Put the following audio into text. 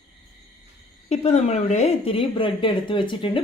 ഇപ്പോൾ നമ്മളിവിടെ ഇത്തിരി ബ്രെഡ് എടുത്ത് വെച്ചിട്ടുണ്ട്.